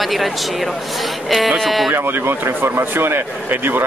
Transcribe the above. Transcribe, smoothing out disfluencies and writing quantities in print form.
Di raggiro. Noi ci occupiamo di controinformazione e di